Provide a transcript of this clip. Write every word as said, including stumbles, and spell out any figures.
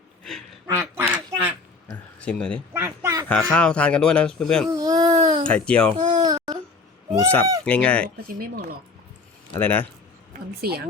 อ่ะชิมหน่อยดิ หาข้าวทานกันด้วยนะเพื่อนๆ ไข่เจียว หมูสับง่าย ก็จริงไม่หมดหรอก ๆ อะไรนะ ทำเสียง